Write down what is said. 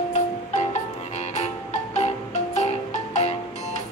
(no speech)